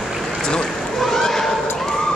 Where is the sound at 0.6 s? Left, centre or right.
Centre.